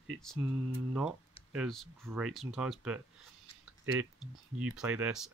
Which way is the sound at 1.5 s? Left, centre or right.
Centre.